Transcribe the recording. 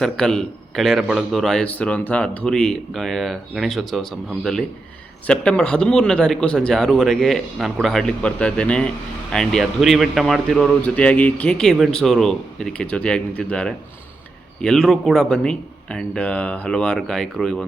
Circle ಗೆಳೆಯರ ಬಳಗದವರು ಆಯೋಜಿಸಿರುವಂಥ ಅದ್ಧೂರಿ ಗಣೇಶೋತ್ಸವ ಸಂಭ್ರಮದಲ್ಲಿ ಸೆಪ್ಟೆಂಬರ್ 13ನೇ ತಾರೀಕು ಸಂಜೆ 6:30ಗೆ ನಾನು ಕೂಡ ಹಾಡ್ಲಿಕ್ಕೆ ಬರ್ತಾ ಇದ್ದೇನೆ. ಆ್ಯಂಡ್ ಈ ಅದ್ಧೂರಿ ಇವೆಂಟ್ನ ಮಾಡ್ತಿರೋರು ಜೊತೆಯಾಗಿ KK events ಅವರು ಇದಕ್ಕೆ ಜೊತೆಯಾಗಿ ನಿಂತಿದ್ದಾರೆ. ಎಲ್ಲರೂ ಕೂಡ ಬನ್ನಿ. ಆ್ಯಂಡ್ ಹಲವಾರು ಗಾಯಕರು ಈ ಒಂದು.